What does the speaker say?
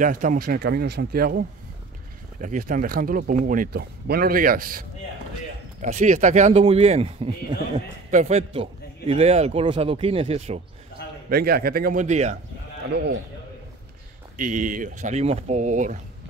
Ya estamos en el Camino de Santiago y aquí están dejándolo, pues muy bonito. Buenos días. Así está quedando muy bien. Perfecto. Ideal, con los adoquines y eso. Venga, que tengan buen día. Hasta luego. Y salimos por